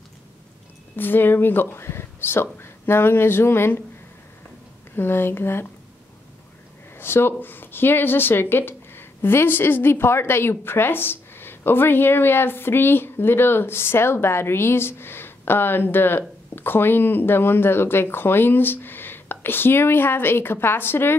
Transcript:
There we go. So now we're going to zoom in like that. So here is the circuit. This is the part that you press. Over here we have three little cell batteries, the ones that look like coins. Here we have a capacitor.